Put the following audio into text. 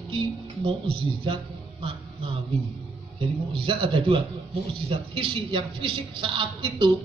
Iki mukjizat maknawi. Jadi mukjizat ada dua, mukjizat hissi yang fisik saat itu.